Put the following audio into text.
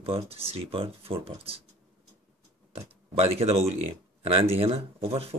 Part، 3 part، 4 parts. طيب، وبعد كده بقول إيه؟ أنا عندي هنا over 4.